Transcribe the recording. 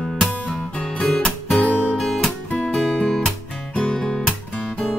(no speech)